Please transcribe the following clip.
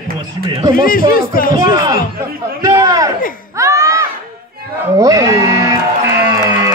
Faut assumer, hein. Commence pas, commence pas. 2. Oh.